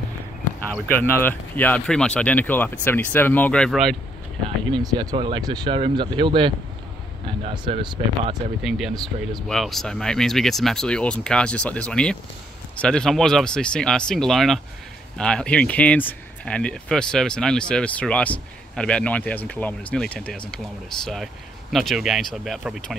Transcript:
We've got another yard pretty much identical up at 77 Mulgrave Road. You can even see our Toyota Lexus showrooms up the hill there, and service, spare parts, everything down the street as well. So mate, it means we get some absolutely awesome cars just like this one here. So this one was obviously single owner here in Cairns, and first service and only service through us at about 9,000 kilometres, nearly 10,000 kilometres. So not due again until about probably 20.